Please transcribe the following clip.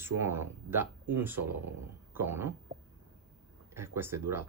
Suono da un solo cono, e questo è durato.